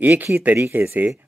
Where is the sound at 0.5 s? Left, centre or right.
Right.